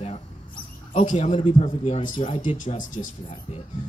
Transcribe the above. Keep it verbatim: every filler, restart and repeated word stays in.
Out. Okay, I'm gonna be perfectly honest here. I did dress just for that bit.